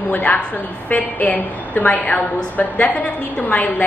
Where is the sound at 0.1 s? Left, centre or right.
Left.